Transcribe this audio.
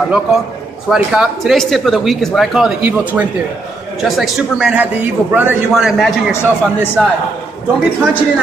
Loco, Sawasdee Krap. Today's tip of the week is what I call the evil twin theory. Just like Superman had the evil brother, you want to imagine yourself on this side. Don't be punching in.